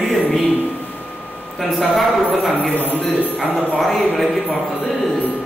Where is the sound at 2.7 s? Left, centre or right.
Right.